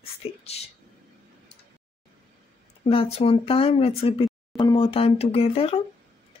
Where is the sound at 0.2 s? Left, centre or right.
Left.